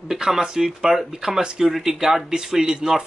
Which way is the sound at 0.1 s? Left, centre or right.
Centre.